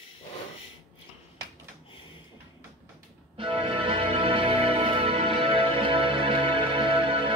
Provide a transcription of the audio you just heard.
(no speech)